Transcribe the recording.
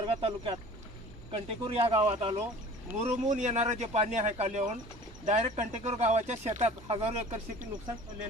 तालुक्यात कंटेकूर या गावात आलो. मुरुमून येणारं जे पाणी आहे काल्याहून डायरेक्ट कंटेकूर गावाच्या शेतात हजारो एकर शेती नुकसान झालेलं.